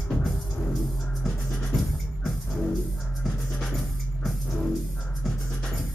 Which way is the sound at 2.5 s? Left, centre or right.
Centre.